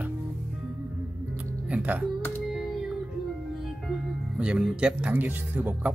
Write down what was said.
Enter. Bây giờ mình chép thẳng vô thư mục gốc.